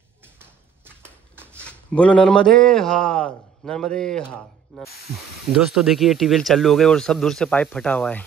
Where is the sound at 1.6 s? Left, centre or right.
Centre.